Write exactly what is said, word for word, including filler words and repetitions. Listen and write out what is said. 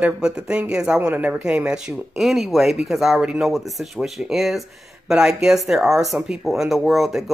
But the thing is, I would have never came at you anyway because I already know what the situation is. But I guess there are some people in the world that go